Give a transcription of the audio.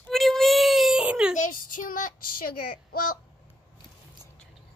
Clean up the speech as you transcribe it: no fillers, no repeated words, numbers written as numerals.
What do you mean? There's too much sugar. Well,